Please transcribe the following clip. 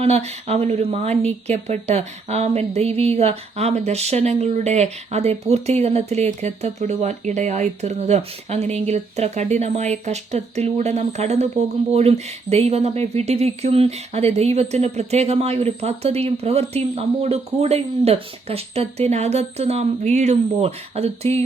അവനൊരു മാനിക്കപ്പെട്ട ആമൻ ദൈവിക ആമൻ ദർശനങ്ങളുടെ അതേ പൂർത്തീകരണത്തിലേക്ക് എത്തപ്പെടുവാൻ ഇടയായിത്തീർന്നത്. അങ്ങനെയെങ്കിൽ എത്ര കഠിനമായ കഷ്ടത്തിലൂടെ നാം കടന്നു പോകുമ്പോഴും ദൈവം നമ്മെ വിടുവിക്കും. അതേ ദൈവത്തിന് പ്രത്യേകമായ ഒരു പദ്ധതിയും പ്രവൃത്തിയും നമ്മോട് കൂടെയുണ്ട്. കഷ്ടത്തിനകത്ത് നാം വീഴുമ്പോൾ അത് തീ.